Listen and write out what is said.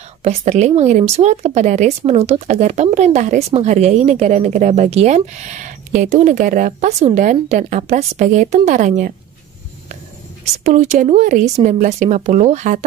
Westerling mengirim surat kepada Ris menuntut agar pemerintah Ris menghargai negara-negara bagian, yaitu negara Pasundan dan Apra sebagai tentaranya. 10 Januari 1950, Hatta